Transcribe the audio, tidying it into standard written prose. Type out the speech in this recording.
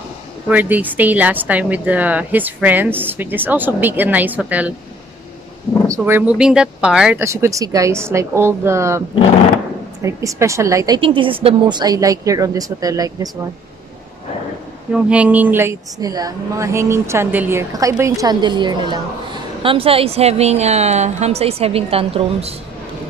Where they stay last time with his friends, which is also big and nice hotel. So we're moving that part. As you could see, guys, like all the like special light. I think this is the most I like here on this hotel, like this one. Yung hanging lights nila, yung mga hanging chandelier. Kakaiba yung chandelier nila. Hamza is having tantrums.